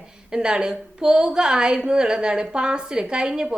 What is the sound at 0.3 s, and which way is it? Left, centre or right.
A woman's voice, centre.